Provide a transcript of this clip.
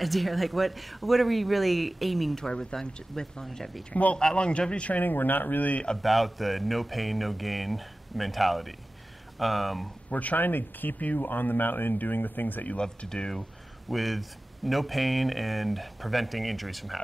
Here? Like, what are we really aiming toward with Longevity Training? Well, at Longevity Training, we're not really about the no pain, no gain mentality. We're trying to keep you on the mountain doing the things that you love to do with no pain and preventing injuries from happening.